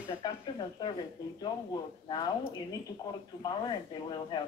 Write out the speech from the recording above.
The customer service, they don't work now. You need to call tomorrow and they will help.